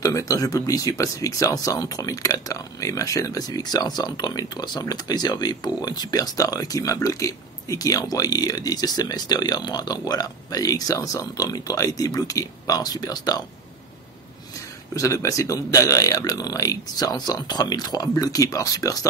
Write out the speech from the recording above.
Maintenant, je publie sur Pacific 500 3004 et ma chaîne Pacific 500 3003 semble être réservée pour une superstar qui m'a bloqué et qui a envoyé des SMS derrière moi. Donc voilà, Pacific 500 3003 a été bloqué par Superstar. Je vous souhaite de passer donc d'agréables moments avec 500 3003 bloqué par Superstar.